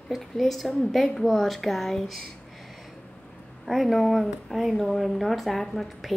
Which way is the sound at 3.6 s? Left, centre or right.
Centre.